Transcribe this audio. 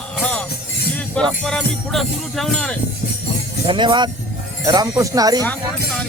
हा, ही परंपरा मी पुढे सुरू ठेवणार आहे. धन्यवाद. रामकृष्ण हरी. रामकृष्ण हरी.